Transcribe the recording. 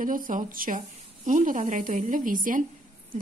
Që do thotë që unë do ta trajtoj lëvizjen.